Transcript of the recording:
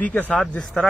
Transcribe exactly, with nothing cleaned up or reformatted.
के साथ जिस तरह।